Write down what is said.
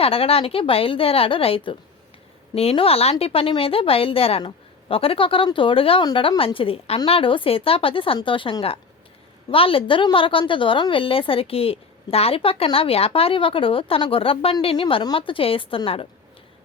అడగడానికి బయలుదేరాడు రైతు. నేను అలాంటి పని మీదే బయలుదేరాను. ఒకరికొకరం తోడుగా ఉండడం మంచిది అన్నాడు సీతాపతి సంతోషంగా. వాళ్ళిద్దరూ మరికొంత దూరం వెళ్ళేసరికి దారి పక్కన వ్యాపారి ఒకడు తన గుర్రబండిని మరమ్మత్తు చేయిస్తున్నాడు.